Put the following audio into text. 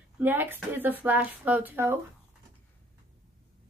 Next is a flash photo.